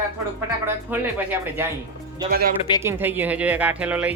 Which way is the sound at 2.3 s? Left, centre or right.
Right.